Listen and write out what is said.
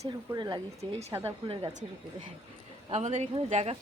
গাছের উপরে লাগিয়েছে, এই সাদা ফুলের গাছের উপরে। আমাদের এখানে জায়গা।